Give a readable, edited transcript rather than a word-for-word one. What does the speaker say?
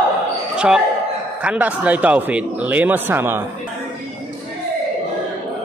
Chop kandas dari Taufik, 5 sama.